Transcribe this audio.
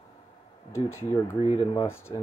due to your greed and lust and